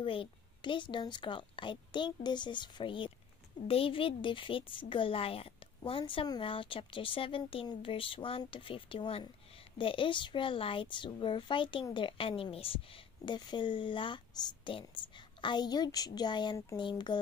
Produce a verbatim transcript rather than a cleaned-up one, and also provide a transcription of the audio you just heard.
Wait, please don't scroll. I think this is for you. David defeats Goliath. First Samuel chapter seventeen verse one to fifty-one. The Israelites were fighting their enemies, the Philistines. A huge giant named Goliath.